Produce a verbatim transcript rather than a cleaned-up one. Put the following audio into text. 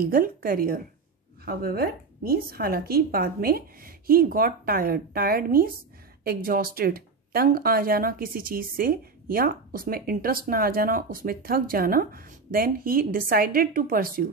Legal career. However means हालांकि बाद में he got tired. Tired means exhausted, तंग आ जाना किसी चीज से या उसमें इंटरेस्ट ना आ जाना, उसमें थक जाना। Then he decided to pursue.